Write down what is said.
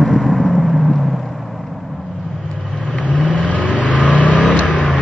(no speech)